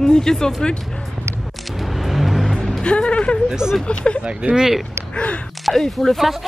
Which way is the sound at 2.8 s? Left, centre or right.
Left.